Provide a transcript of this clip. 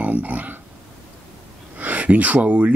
Une fois au